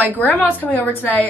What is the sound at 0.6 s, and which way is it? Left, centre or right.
Speech, left.